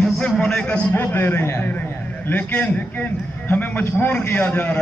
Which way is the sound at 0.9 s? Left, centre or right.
Left.